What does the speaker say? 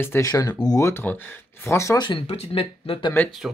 PlayStation ou autre. Franchement, c'est une petite note à mettre sur.